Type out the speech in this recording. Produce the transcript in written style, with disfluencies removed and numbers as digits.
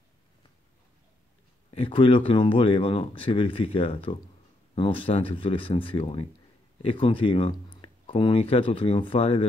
E quello che non volevano si è verificato, nonostante tutte le sanzioni. E continua, comunicato trionfale.